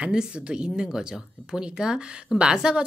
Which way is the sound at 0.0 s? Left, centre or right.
Centre.